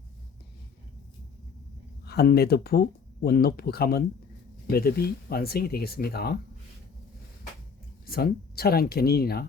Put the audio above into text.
한 매듭 후 one rope 감은 매듭이 완성이 되겠습니다. 우선 차량 견인이나.